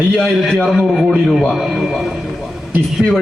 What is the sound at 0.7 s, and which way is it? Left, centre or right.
A man's voice, centre.